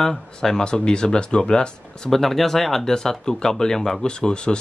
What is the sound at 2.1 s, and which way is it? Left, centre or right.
Speech, centre.